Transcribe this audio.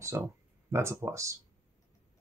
So that's a plus.